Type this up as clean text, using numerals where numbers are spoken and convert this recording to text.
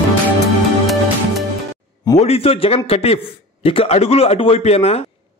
మోడీతో జగన్ కటీఫ్, ఇక అడుగులు అటువైపేనా?